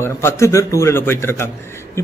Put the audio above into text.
10 பேர் டூ வீலர்ல போயிட்டு இருக்காங்க.